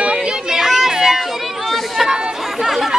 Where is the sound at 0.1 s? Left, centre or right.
Centre.